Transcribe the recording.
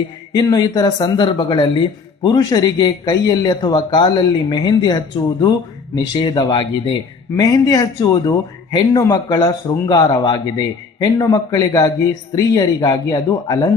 ಇನ್ನು ಇತರ ಸಂದರ್ಭಗಳಲ್ಲಿ ಪುರುಷರಿಗೆ ಕೈಯಲ್ಲಿ ಅಥವಾ ಕಾಲಲ್ಲಿ ಮೆಹಂದಿ ಹಚ್ಚುವುದು ನಿಷೇಧವಾಗಿದೆ. ಮೆಹಂದಿ ಹಚ್ಚುವುದು ಹೆಣ್ಣು ಮಕ್ಕಳ ಶೃಂಗಾರವಾಗಿದೆ. ಹೆಣ್ಣು ಮಕ್ಕಳಿಗಾಗಿ, ಸ್ತ್ರೀಯರಿಗಾಗಿ ಅದು.